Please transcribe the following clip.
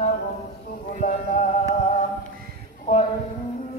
سبلنا.